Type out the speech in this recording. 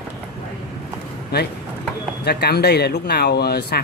Đấy, jack cắm đây là lúc nào sạc.